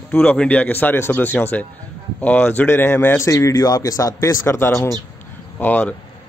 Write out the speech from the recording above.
Tour of India के सारे सदस्यों से, और जुड़े रहें। मैं ऐसे ही वीडियो आपके साथ पेश करता रहूं और।